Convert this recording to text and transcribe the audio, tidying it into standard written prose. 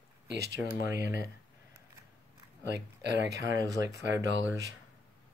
Easter money in it. Like, and I counted it was like $5.